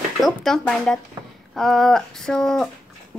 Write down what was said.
Oh, don't mind that. So.